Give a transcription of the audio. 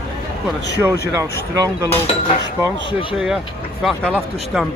But it shows you how strong the local response is here. In fact, I'll have to stand